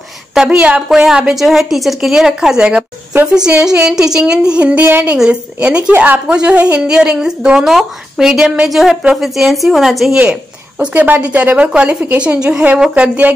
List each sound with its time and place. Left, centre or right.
0.3 s a woman's voice: centre
5.9 s a woman's voice: right
6.2 s speech: centre
10.1 s speech: centre